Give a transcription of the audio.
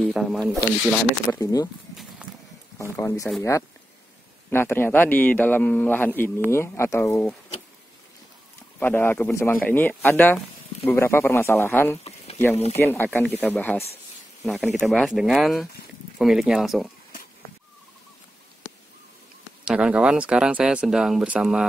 Tanaman kondisi lahannya seperti ini. Kawan-kawan bisa lihat. Nah, ternyata di dalam lahan ini atau pada kebun semangka ini ada beberapa permasalahan yang mungkin akan kita bahas. Nah, akan kita bahas dengan pemiliknya langsung. Nah, kawan-kawan, sekarang saya sedang bersama